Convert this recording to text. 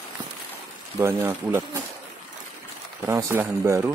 Banyak ulat. Karena masih lahan baru.